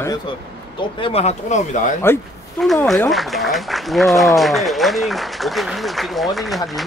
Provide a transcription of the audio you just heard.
그래서 또 빼면 하나 또 나옵니다. 아이, 또 나와요? 나옵니다. 와. 이게 어닝, 지금 어닝이 한